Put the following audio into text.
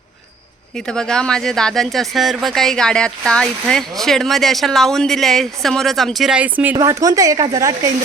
इथं बघा, माझ्या दादांच्या सर्व काही गाड्या आत्ता इथे शेडमध्ये अशा लावून दिल्या आहे. समोरच आमची राईस मिल. भात कोणता? 1008 का?